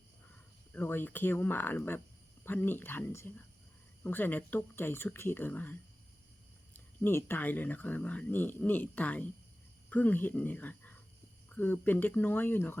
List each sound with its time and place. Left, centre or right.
0.7 s speech: centre
6.7 s speech: centre